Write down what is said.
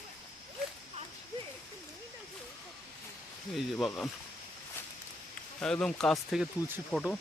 এই যে বাগান, একদম কাছ থেকে তুলছি ফটো।